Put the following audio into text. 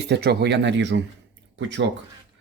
Після чого я наріжу пучок.